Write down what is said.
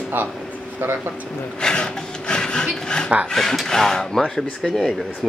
А, вторая партия? Да. А, так, а Маша без коня играет?